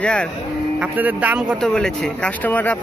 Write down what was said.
আপনাদের দাম কত বলেছে কাস্টমাররা?